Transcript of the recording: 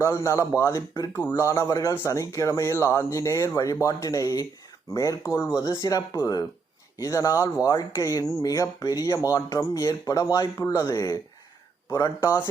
உடல் நல பாதிப்பிற்கு உள்ளானவர்கள் சனிக்கிழமையில் ஆஞ்சநேயர் வழிபாட்டினை மேற்கொள்வது சிறப்பு. இதனால் வாழ்க்கையின் மிக பெரிய மாற்றம் ஏற்பட வாய்ப்புள்ளது. புரட்டாசி.